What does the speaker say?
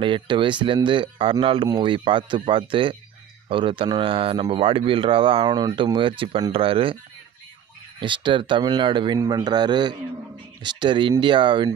8 வயசுலேருந்து Arnold movie பார்த்து பார்த்து அவர் தன்னை நம்ம பாடி பில்டராக தான் ஆகணுன்ட்டு முயற்சி பண்ணுறாரு. மிஸ்டர் தமிழ்நாடு வின் பண்ணுறாரு, mister India win.